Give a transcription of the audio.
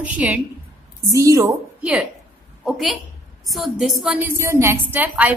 Quotient 0 here. Okay, so this one is your next step. I